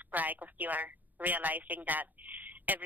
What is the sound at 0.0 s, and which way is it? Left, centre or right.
Speech, right.